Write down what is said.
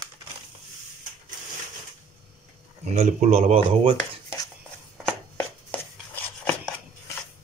ونقلب كله على بعض اهوت.